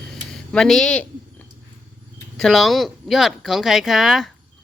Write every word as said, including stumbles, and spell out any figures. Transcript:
วันนี้ ฉลองยอดของใครคะ?